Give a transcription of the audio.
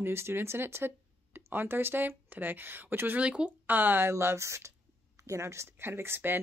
New students in it on Thursday, today, which was really cool. I loved, you know, just kind of expanding.